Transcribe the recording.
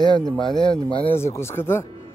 Внимание, внимание, закуската.